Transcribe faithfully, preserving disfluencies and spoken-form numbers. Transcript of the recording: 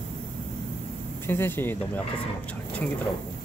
핀셋이 너무 약해서 막 잘 튕기더라고.